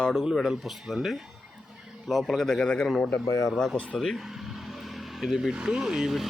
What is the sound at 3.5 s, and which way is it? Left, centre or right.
Speech, centre.